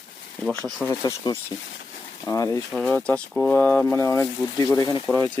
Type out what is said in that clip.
এই বর্ষার শসা চাষ করছি। আর এই শসা চাষ করা মানে অনেক বুদ্ধি করে এখানে করা হয়েছে।